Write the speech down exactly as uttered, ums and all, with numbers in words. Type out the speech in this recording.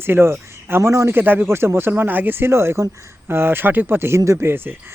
ছিল, এমনও অনেকে দাবি করছে মুসলমান আগে ছিল, এখন সঠিক পথে হিন্দু পেয়েছে।